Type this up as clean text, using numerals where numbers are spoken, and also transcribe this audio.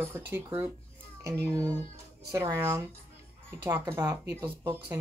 A critique group and you sit around, you talk about people's books and